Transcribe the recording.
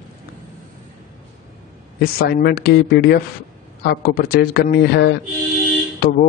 इस असाइनमेंट की PDF आपको परचेज करनी है तो वो।